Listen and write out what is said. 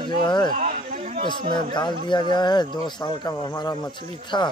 जो है इसमें डाल दिया गया है। 2 साल का हमारा मछली था।